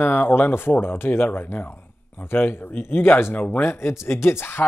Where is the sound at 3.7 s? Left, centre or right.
Left.